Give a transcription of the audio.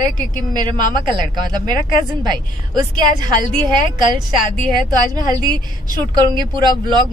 क्योंकि मेरे मामा का लड़का, मतलब मेरा कजिन भाई, उसकी आज हल्दी है, कल शादी है, तो आज मैं हल्दी शूट करूंगी पूरा व्लॉग।